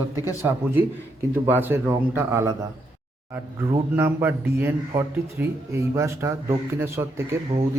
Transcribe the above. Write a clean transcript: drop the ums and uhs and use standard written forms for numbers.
থেকে সাপুজি, কিন্তু বাসের রংটা আলাদা। আর route number DN 43, এই বাসটা দক্ষিণেশ্বর থেকে বহুদি।